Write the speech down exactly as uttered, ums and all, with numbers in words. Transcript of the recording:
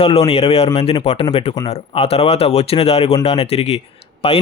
లోని ఇరవై ఆరు మందిని పొట్టన పెట్టుకున్నారు. ఆ తర్వాత వచ్చిన దారి గుండానే తిరిగి పై.